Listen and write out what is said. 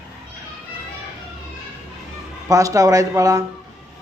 Fast आवरायचं बाळा.